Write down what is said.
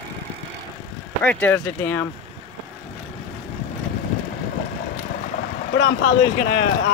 Right there's the dam. But I'm probably just gonna